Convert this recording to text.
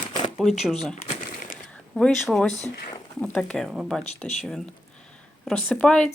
лечузи. Вийшло ось отаке. Ви бачите, що він розсипається.